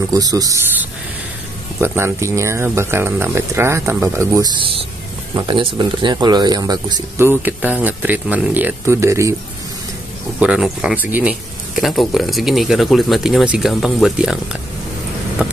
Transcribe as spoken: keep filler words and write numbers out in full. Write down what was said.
Khusus buat nantinya bakalan tambah cerah, tambah bagus. Makanya sebenarnya kalau yang bagus itu kita nge-treatment dia tuh dari ukuran-ukuran segini. Kenapa ukuran segini? Karena kulit matinya masih gampang buat diangkat.